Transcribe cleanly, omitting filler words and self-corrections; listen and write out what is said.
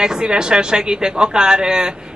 Szívesen segítek akár.